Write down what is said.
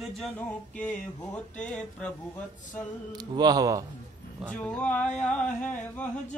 जनों के होते प्रभु वत्सल। वाह वाह। जो आया है वह।